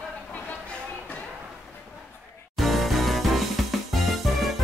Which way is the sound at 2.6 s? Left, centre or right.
Centre.